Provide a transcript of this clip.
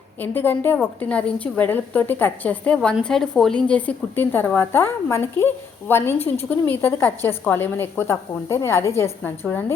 ఎందుకంటే 1.5 inch వెడల్పుతోటి cut చేస్తే one side folding చేసి కుట్టిన తర్వాత మనకి 1 ఇంచ్ ఉంచుకుని మిగతాది కట్ చేసుకోవాలి. ఏమైనా ఎక్కువ తక్కువ ఉంటే నేను అదే చేస్తున్నాను చూడండి.